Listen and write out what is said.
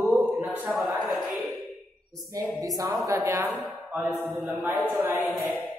नक्शा बना करके उसमें दिशाओं का ज्ञान और इसकी जो लंबाई चौड़ाई है।